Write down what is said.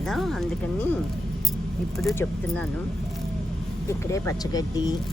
అందుకని ఇప్పుడు చెప్తున్నాను. ఇక్కడే పచ్చగడ్డి.